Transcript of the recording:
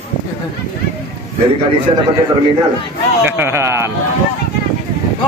Dari Kadisa dapat ke terminal.